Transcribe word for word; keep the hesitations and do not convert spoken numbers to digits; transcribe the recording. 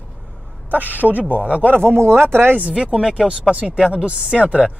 Tá show de bola. Agora vamos lá atrás ver como é que é o espaço interno do Sentra.